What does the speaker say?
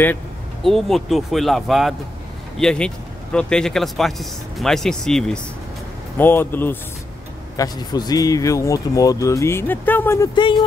O motor foi lavado e a gente protege aquelas partes mais sensíveis. Módulos, caixa de fusível, um outro módulo ali. Então, mas não tem.